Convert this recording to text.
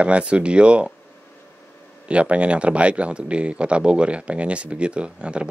R9 Studio ya pengen yang terbaik lah untuk di Kota Bogor ya, pengennya sih begitu, yang terbaik.